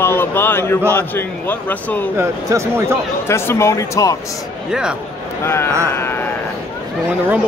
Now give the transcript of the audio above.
And you're watching what? Wrestle Testimony Talks. Testimony Talks. Yeah. Going to Rumble.